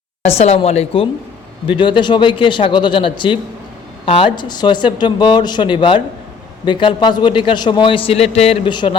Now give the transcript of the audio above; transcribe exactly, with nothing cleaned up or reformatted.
আসসালামু আলাইকুম, ভিডিওতে সবাইকে স্বাগত জানাচ্ছি। আজ ছয় সেপ্টেম্বর শনিবার বিকাল পাঁচ ঘটিকার সময় সিলেটের বিশ্বনাথ।